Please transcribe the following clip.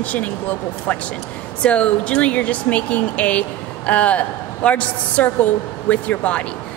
And global flexion. So generally you're just making a large circle with your body.